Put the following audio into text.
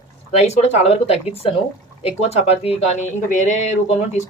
Rice కూడా చాలా వరకు తగ్గిస్తాను. ఎక్కువ చపాతీ కానీ ఇంకా వేరే రూపంలో.